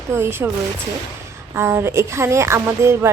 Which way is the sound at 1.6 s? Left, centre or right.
Right.